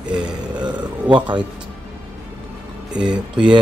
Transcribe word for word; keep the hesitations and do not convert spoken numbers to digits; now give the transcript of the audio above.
وقعة قياد.